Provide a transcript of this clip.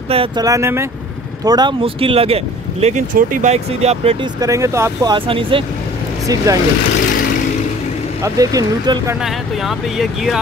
है चलाने में थोड़ा मुश्किल लगे, लेकिन छोटी बाइक से यदि आप प्रैक्टिस करेंगे तो आपको आसानी से सीख जाएंगे। अब देखिए न्यूट्रल करना है तो यहाँ पे ये गियर।